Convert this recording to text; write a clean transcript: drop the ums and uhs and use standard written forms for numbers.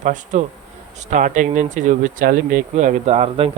First starting నుంచి చూపించాలి, మీకు అది అర్థం.